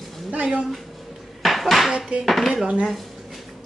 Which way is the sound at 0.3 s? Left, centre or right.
Right.